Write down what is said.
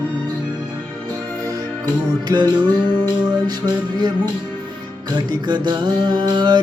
కోట్లలో ఐశ్వర్యము కటిక.